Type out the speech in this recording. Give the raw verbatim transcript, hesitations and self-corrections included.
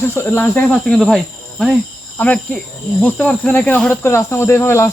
লাশ দেখা যাচ্ছে কিন্তু ভাই, মানে আমরা কি বুঝতে পারছি না কেন হঠাৎ করে রাস্তার মধ্যে এভাবে লাশ।